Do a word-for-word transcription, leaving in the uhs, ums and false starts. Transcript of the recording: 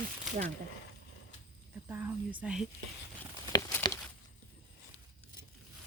อย่างกัน กระตาเฮาอยู่ใส่